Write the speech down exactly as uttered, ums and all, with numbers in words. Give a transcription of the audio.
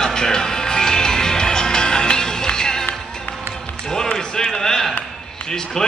Out there. So what do we say to that? She's clear.